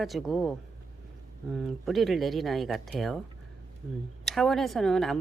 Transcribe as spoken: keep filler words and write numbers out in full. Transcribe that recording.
가지고 음, 뿌리를 내린 아이 같아요. 음, 하원에서는 아무